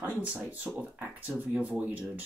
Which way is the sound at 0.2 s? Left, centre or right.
Centre.